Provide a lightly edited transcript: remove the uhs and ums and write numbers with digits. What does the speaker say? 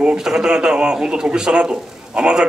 来た方々は本当得したなと。甘酒。